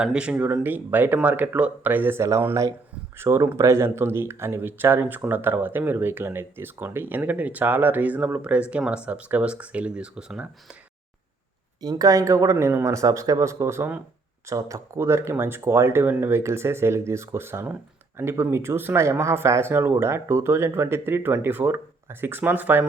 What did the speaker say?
Condition చూడండి. బయట మార్కెట్లో ప్రైజెస్ ఎలా ఉన్నాయి, షోరూమ్ ప్రైస్ ఎంత ఉంది అని విచారించుకున్న తర్వాతే మీరు వెహికల్ అనేది తీసుకోండి. ఎందుకంటే ఇది చాలా రీజనబుల్ ప్రైస్కే మన సబ్స్క్రైబర్స్కి సేల్కి తీసుకొస్తున్నా. ఇంకా ఇంకా కూడా నేను మన సబ్స్క్రైబర్స్ కోసం చాలా తక్కువ ధరకి మంచి క్వాలిటీ ఉన్న వెహికల్సే సేల్కి తీసుకొస్తాను. అండ్ ఇప్పుడు మీరు చూస్తున్న యమహా ఫ్యాసినో కూడా 2023-24, 6 months 5.